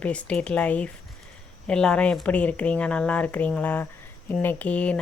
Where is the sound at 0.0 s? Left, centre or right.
Centre.